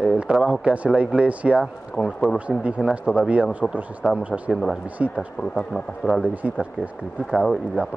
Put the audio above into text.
El trabajo que hace la Iglesia con los pueblos indígenas, todavía nosotros estamos haciendo las visitas, por lo tanto una pastoral de visitas que es criticado y la